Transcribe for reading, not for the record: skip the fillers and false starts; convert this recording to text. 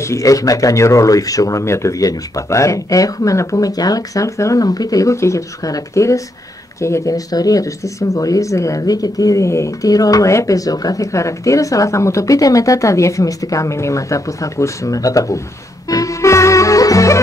Έχει να κάνει ρόλο η φυσιογνωμία του Ευγένιου Σπαθάρη. Έχουμε να πούμε και άλλα, εξάλλου θέλω να μου πείτε λίγο και για τους χαρακτήρες και για την ιστορία τους, τι συμβολίζει δηλαδή και τι ρόλο έπαιζε ο κάθε χαρακτήρας, αλλά θα μου το πείτε μετά τα διαφημιστικά μηνύματα που θα ακούσουμε. Να τα πούμε.